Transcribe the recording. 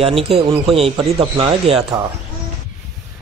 यानी कि उनको यहीं पर ही दफनाया गया था।